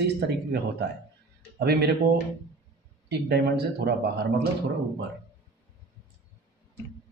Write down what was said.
इस तरीके का होता है। अभी मेरे को एक डायमंड से थोड़ा बाहर, मतलब थोड़ा ऊपर।